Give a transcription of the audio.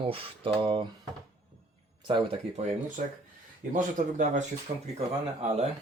To cały taki pojemniczek. I może to wydawać się skomplikowane, ale